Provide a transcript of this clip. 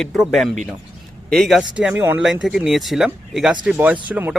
Pedro ব্যাম্বিনো। এই গাছটি আমি অনলাইন থেকে নিয়েছিলাম। এই গাছটির বয়স ছিল মোটামুটি।